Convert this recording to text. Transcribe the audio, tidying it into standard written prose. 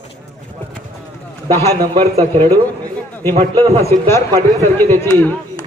10 नंबरचा खेळाडू. मी म्हटलं तसा सिद्धार्थ पाटील सारखी त्याची.